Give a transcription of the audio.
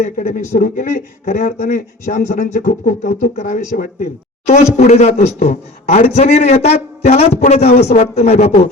Academy सुरू केली. खऱ्या अर्थाने श्याम सरांचे खूप खूप कौतुक करावेसे वाटतील. तोच पुढे जात असतो. अडचणी येतात त्यालाच पुढे जावंसं वाटतं माय बापू.